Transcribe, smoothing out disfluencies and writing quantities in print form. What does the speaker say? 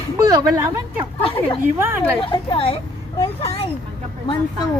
เบื่อเวลามันจับกล้องอย่างนี้มากเลย เฉยไม่ใช่ มันส